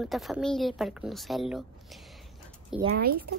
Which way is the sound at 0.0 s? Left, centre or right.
Centre.